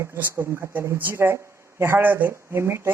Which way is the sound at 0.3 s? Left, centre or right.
Right.